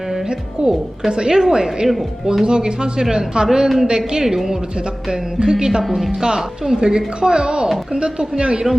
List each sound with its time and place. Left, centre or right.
1.1 s speech: right
2.4 s speech: right